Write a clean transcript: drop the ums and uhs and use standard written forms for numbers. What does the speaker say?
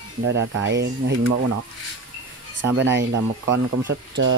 Đây là cái hình mẫu của nó. Sang bên này là một con công suất.